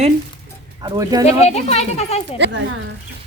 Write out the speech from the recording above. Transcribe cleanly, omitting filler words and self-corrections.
আর ওইটা হলো এটা কয় টাকা চাইছেন?